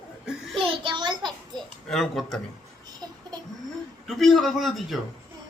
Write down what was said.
কেমন লাগছে? এরকম করতে নেই। টুপি সকাল করে দিচ্ছ।